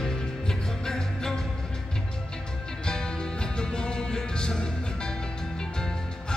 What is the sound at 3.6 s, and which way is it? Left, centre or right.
Music, left.